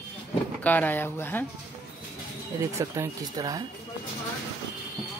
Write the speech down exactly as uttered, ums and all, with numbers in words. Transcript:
Car आया हुआ है, ये देख सकते हैं किस तरह है।